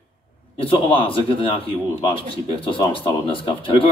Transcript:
Něco o vás, řekněte nějaký váš příběh, co se vám stalo dneska, včera. Je to.